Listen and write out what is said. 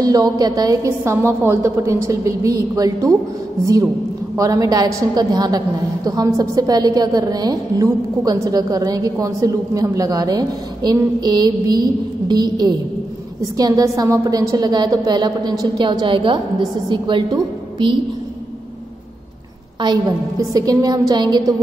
Law कहता है कि sum of all the potential will be equal to 0 और हमें डायरेक्शन का ध्यान रखना है। तो हम सबसे पहले क्या कर रहे हैं, लूप को कंसिडर कर रहे हैं कि कौन से लूप में हम लगा रहे हैं, इन ABDA। इसके अंदर sum of potential लगाया तो पहला पोटेंशियल क्या हो जाएगा, this is equal to P I1। फिर सेकेंड में हम जाएंगे तो।